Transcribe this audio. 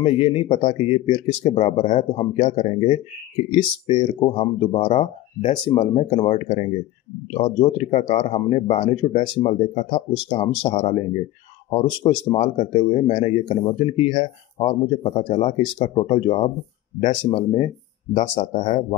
हमें ये नहीं पता कि ये पेयर किसके बराबर है, तो हम क्या करेंगे कि इस पेयर को हम दोबारा डेसिमल में कन्वर्ट करेंगे और जो तरीक़ाकार हमने binary to decimal देखा था उसका हम सहारा लेंगे और उसको इस्तेमाल करते हुए मैंने ये कन्वर्जन की है और मुझे पता चला कि इसका टोटल जवाब डेसिमल में 10 आता है।